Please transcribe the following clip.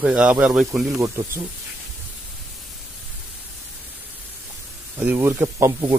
50-60 కుండీలు కొట్టొచ్చు. అది ఊరికే పంపు.